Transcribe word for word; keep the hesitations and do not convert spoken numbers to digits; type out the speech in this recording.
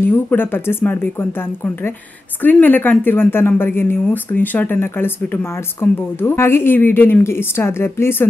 ನೀವು ಕೂಡ ಪರ್ಚೇಸ್ ಮಾಡಬೇಕು ಅಂತ ಅಂದ್ಕೊಂಡ್ರೆ ಸ್ಕ್ರೀನ್ ಮೇಲೆ ಕಾಣ್ತಿರುವಂಥ ನಂಬರ್ಗೆ ನೀವು ಸ್ಕ್ರೀನ್ಶಾಟನ್ನು ಕಳಿಸ್ಬಿಟ್ಟು ಮಾಡಿಸ್ಕೊಬಹುದು. ಹಾಗೆ ಈ ವಿಡಿಯೋ ನಿಮಗೆ ಇಷ್ಟ ಆದರೆ ಪ್ಲೀಸ್.